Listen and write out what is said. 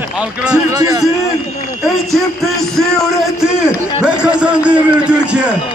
Çiftçisinin ekip biçtiği, ürettiği ve kazandığı bir Türkiye.